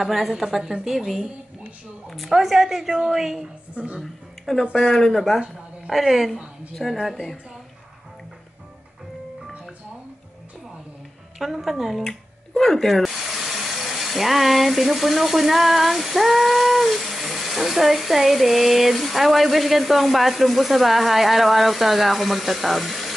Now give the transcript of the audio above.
Habang nasa tapat ng TV. Oh, si Ate Joy. Ano, panalo na ba? Alin? Saan, ate? Anong panalo? Hindi ko alam tinanong. Yan, pinupuno ko na ang tub. I'm so excited. I wish ganito ang bathroom ko sa bahay. Araw-araw talaga ako magta-tub.